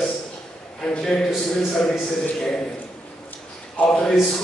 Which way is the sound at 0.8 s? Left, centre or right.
Centre.